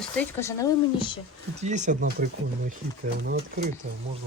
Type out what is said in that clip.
Стоїть, каже, налий мені ще. Тут есть одна прикольная хитрая, она открытая, можно.